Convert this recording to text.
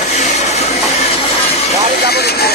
Gari jabo.